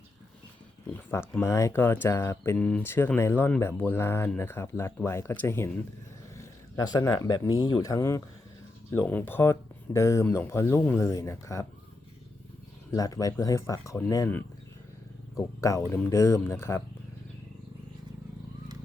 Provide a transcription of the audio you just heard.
ฝักไม้ก็จะเป็นเชือกไนล่อนแบบโบราณนะครับ รัดไว้ก็จะเห็น ลักษณะแบบนี้อยู่ทั้ง หลวงพ่อเดิมหลวงพ่อลุ่งเลยนะครับ รัดไว้เพื่อให้ฝักเขาแน่น เก่าๆเดิมๆนะครับ